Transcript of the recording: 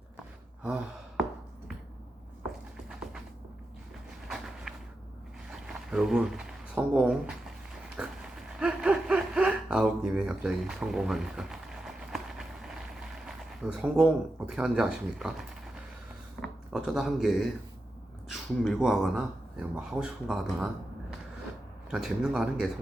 아, 여러분, 성공. 아, 웃기네. 갑자기 성공하니까. 성공 어떻게 하는지 아십니까? 어쩌다 한 게 쭉 밀고 가거나 그냥 뭐 하고 싶은 거 하거나 그냥 재밌는 거 하는 게.